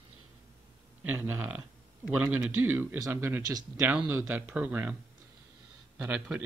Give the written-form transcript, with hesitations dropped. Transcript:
And what I'm going to do is I'm going to just download that program that I put